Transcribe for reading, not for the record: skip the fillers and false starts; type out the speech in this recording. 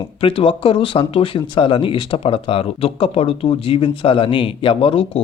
ప్రతి ఒక్కరూ సంతోషించాలని ఇష్టపడతారు. దుఃఖపడుతూ జీవించాలని ఎవరూ.